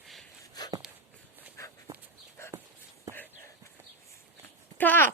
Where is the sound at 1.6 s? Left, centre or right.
Left.